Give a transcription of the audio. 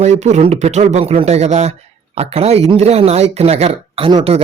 వైపు రెండు పెట్రోల్ బంకులు ఉంటాయి కదా, అక్కడ ఇందిరా నాయక్ నగర్ అని ఉంటుంది.